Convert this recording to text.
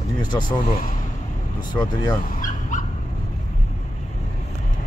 Administração do seu Adriano.